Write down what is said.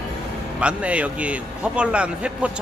맞네, 여기 허벌난 회포.